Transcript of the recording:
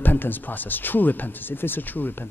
Repentance process, true repentance, if it's a true repentance.